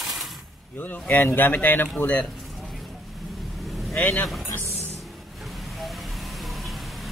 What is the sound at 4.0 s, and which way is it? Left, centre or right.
Speech, left.